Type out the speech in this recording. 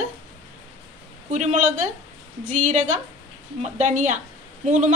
കുരുമുളക്, ജീരകം, ധനിയ മൂന്നും.